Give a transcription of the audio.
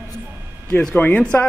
It's going inside.